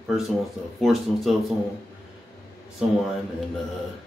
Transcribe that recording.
Person wants to force themselves on someone, and